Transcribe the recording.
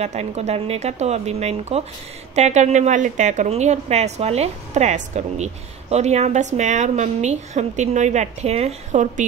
था इनको धरने का, तो अभी मैं इनको तय करने वाले तय करूँगी और प्रेस वाले प्रेस करूँगी। और यहाँ बस मैं और मम्मी हम तीनों ही बैठे हैं और।